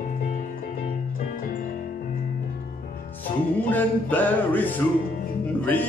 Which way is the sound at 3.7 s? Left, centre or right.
Centre.